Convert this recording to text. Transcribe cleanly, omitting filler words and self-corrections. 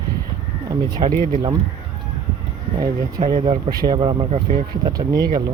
আমি ছাড়িয়ে দিলাম। এই যে ছাড়িয়ে দেওয়ার পর সে আবার আমার কাছ থেকে ফিতাটা নিয়ে গেল।